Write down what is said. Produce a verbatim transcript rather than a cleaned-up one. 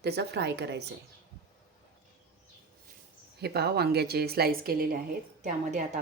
त्याचा फ्राय करायचा आहे. हे पहा, वांग्याचे स्लाईस केलेले आहेत. त्यामध्ये आता.